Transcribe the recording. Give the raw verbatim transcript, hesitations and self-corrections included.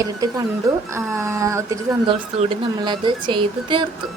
നേരിട്ട് കണ്ടു. ഒത്തിരി സന്തോഷത്തോടെ നമ്മളത് ചെയ്ത് തീർത്തു.